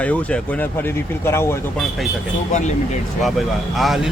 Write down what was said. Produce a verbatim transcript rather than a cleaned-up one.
એવું છે, કોઈને ફરી રિફિલ કરાવવું હોય તો પણ થઈ શકે. સૂપ અનલિમિટેડ છે. વાહ ભાઈ વાહ, આ.